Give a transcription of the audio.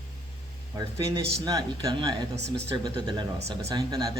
Or finish na, ika nga, itong si Mr. Bato de la Rosa. Basahin pa natin.